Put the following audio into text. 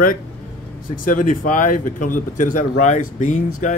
$6.75. It comes with potato salad, rice, beans, guys.